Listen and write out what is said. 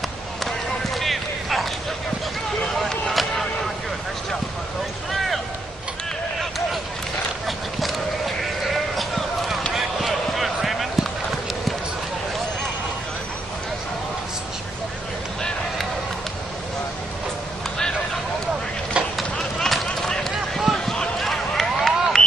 Good, nice job.